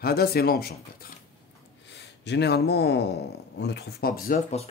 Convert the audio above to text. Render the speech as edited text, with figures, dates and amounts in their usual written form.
هذا c'est l'ambre champêtre. Généralement, on ne le trouve pas بزاف parce.